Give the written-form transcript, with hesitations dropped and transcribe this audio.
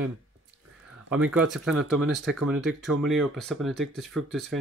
Ave Maria, gratia plena, Dominus tecum, benedicta tu in mulieribus, et benedictus fructus